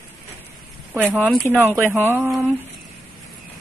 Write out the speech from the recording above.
กล้วยหอมพี่น้อง กล้วยหอม